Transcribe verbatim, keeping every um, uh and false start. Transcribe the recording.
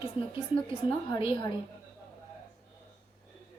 Krishna Krishna Krishna Hare Hare.